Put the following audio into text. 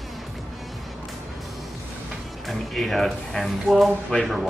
An 8 out of 10 Whoa. Flavor.